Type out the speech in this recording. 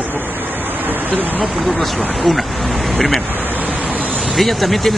No por dos razones. Una, primero, ella también tiene